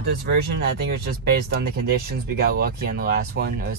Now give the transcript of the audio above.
This version, I think it was just based on the conditions. We got lucky on the last one. It was